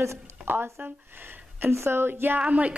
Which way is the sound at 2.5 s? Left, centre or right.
Right.